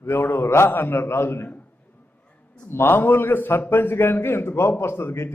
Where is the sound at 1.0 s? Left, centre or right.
Left.